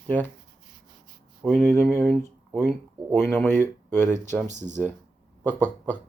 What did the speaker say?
Gel. Oyun oynamayı öğreteceğim size. Bak bak bak.